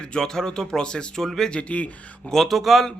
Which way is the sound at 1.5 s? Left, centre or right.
Left.